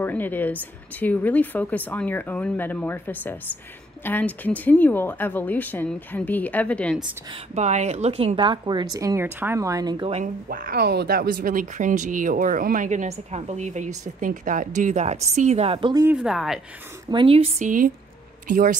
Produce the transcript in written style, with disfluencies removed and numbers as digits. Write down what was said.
Important it is to really focus on your own metamorphosis. And continual evolution can be evidenced by looking backwards in your timeline and going, wow, that was really cringy, or oh my goodness, I can't believe I used to think that, do that, see that, believe that. When you see your